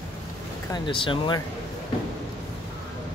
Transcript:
Kind of similar.